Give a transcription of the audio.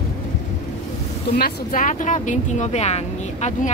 Tommaso Zadra, 29 anni, ad un